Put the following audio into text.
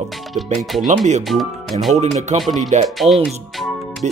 Of the Bancolombia Group and holding the company that owns.